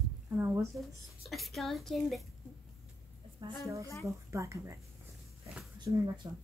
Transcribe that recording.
And then what's this? A skeleton with It's my skeleton. Both black and red. Okay, show me the next one.